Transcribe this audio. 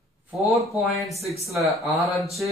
4.6ல ஆரம்பிச்சு.